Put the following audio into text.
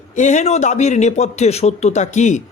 এহেন দাবির নেপথ্যে সত্যতা কি?